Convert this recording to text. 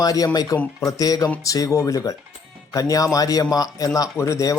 മാരിയമ്മയ്ക്കും പ്രത്യേകം ശ്രീകോവിലുകൾ. കന്യാമാരിയമ്മ എന്ന ഒരു.